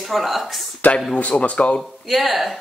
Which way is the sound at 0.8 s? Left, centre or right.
Left.